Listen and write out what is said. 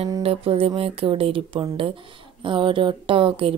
പ്രതിമയൊക്കെ ഇവിടെ ഇരിപ്പുണ്ട്. ഒരു ഒട്ടകമൊക്കെ.